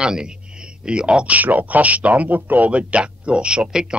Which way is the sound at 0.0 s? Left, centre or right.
Centre.